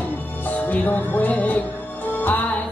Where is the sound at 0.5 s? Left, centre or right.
Left.